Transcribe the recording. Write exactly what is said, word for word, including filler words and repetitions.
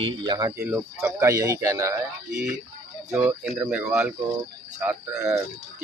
यहाँ के लोग सबका यही कहना है कि जो इंद्र मेघवाल को छात्र।